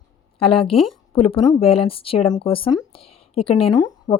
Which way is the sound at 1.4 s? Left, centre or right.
Centre.